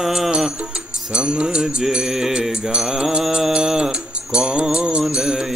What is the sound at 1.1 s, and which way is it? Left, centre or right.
Music, centre.